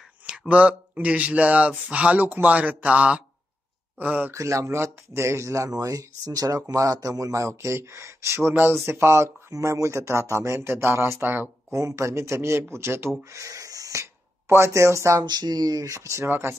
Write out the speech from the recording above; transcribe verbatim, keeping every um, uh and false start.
Bă, deci la halul cum arăta uh, când le-am luat de aici de la noi, sincer acum arată mult mai ok și urmează să se fac mai multe tratamente, dar asta cum permite mie bugetul, poate o să am și, și pe cineva ca să